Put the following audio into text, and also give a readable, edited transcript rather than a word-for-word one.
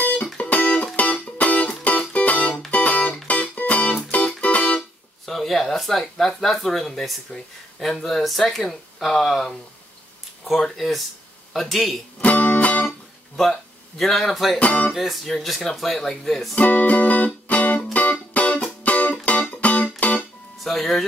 So yeah, that's the rhythm basically. And the second chord is a D, but you're not gonna play it like this. You're just gonna play it like this. So you're